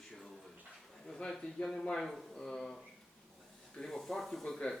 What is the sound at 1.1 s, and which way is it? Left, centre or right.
Speech, centre.